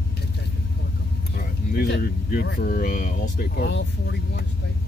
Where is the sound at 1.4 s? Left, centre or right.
Left.